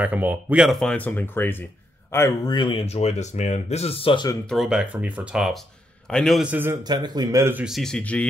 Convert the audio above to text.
Them all. We got to find something crazy. I really enjoyed this, man. This is such a throwback for me for Topps. I know this isn't technically MetaZoo CCG.